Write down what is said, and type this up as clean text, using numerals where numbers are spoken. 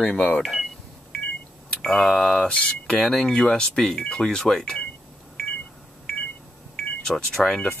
Mode. Scanning USB, please wait. So it's trying to